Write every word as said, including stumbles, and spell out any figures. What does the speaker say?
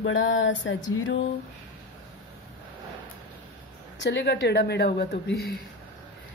बड़ा सा जीरो चलेगा, टेढ़ा मेढ़ा होगा तो भी।